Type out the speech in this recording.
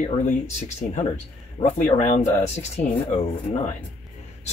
Early 1600s, roughly around 1609.